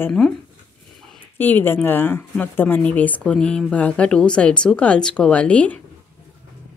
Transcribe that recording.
ఈ విధంగా మొత్తం అన్నీ వేసుకొని బాగా టూ సైడ్స్ కాల్చుకోవాలి.